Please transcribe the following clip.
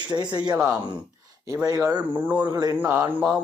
செய்யலாம். இவைகள் முன்னோர்களின் ஆன்மா.